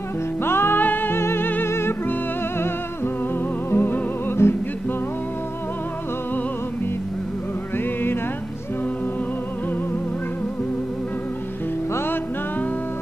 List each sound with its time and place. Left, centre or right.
0.4 s music: left
3.7 s music: left
7.7 s music: left